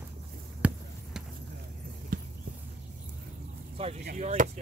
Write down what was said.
Sorry, you already.